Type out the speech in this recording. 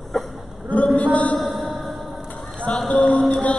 Grup 5 1 3.